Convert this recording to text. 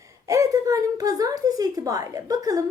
Evet efendim, pazartesi itibariyle bakalım.